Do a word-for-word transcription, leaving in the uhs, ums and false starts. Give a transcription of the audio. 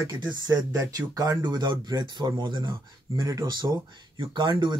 It is said that you can't do without breath for more than a minute or so. You can't do without.